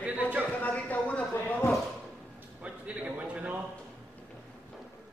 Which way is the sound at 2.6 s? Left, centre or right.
Right.